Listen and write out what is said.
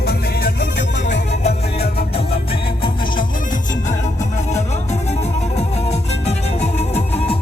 Bağlayalım, gel bağlayalım, yola bir konuşalım, gülsün derdim efkarım.